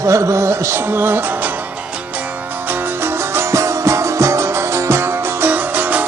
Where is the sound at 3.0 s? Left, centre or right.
Right.